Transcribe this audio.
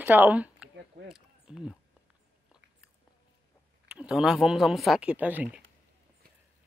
Tchau. Então nós vamos almoçar aqui, tá, gente?